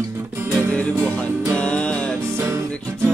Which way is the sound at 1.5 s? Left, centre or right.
Left.